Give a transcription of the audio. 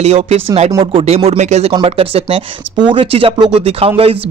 लिए और फिर से नाइट मोड को डे मोड में कैसे कन्वर्ट कर सकते हैं, पूरी चीज आप लोगों को दिखाऊंगा इस।